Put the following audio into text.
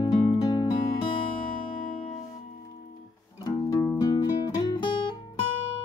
(no speech)